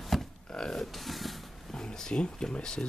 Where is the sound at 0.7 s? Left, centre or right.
Centre.